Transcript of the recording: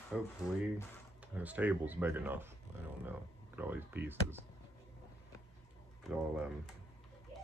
Hopefully this table's big enough. I don't know. Look at all these pieces. Look at all them.